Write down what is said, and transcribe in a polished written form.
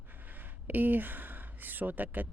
І що таке?